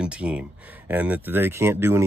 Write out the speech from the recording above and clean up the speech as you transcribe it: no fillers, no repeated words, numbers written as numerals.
team and that they can't do